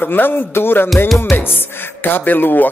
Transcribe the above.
Não dura nem um mês. Cabelo.